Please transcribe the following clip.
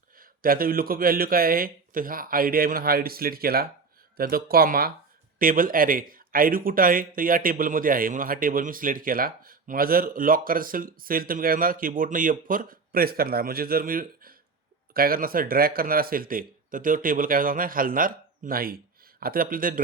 त्यानंतर lookup value काय आहे? तर हा ID आहे म्हणून हा ID select केला. त्यानंतर comma, table array. ID कुठं आहे? तर या टेबलमध्ये आहे, म्हणून हा टेबल मी सिलेक्ट केला. मला जर लॉक करायचं असेल तर मी काय करणार? कीबोर्डनं F4 press करणार. म्हणजे जर मी काय करणार असेल, ड्रॅग करणार असेल ते, तर तो टेबल काय होणार नाही, हलणार नाही. आता आपल्याला ते.